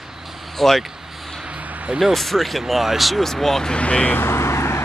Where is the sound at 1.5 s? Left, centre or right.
Right.